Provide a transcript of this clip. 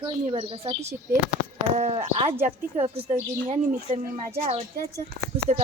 मी वर्ग सातवीत शिकते. आज जागतिक पुस्तक दिन या निमित्त मी माझ्या आवडत्याच पुस्तका.